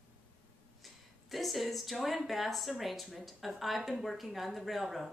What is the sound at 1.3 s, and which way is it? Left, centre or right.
Speech, centre.